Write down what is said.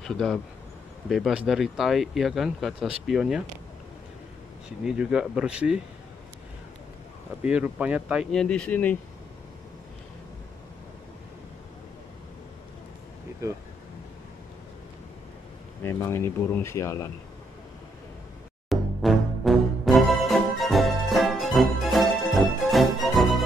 Sudah bebas dari tai ya kan, kaca spionnya. Sini juga bersih. Tapi rupanya tainya di sini. Itu. Memang ini burung sialan.